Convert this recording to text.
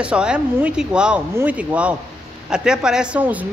Pessoal, é muito igual, muito igual. Até parece são os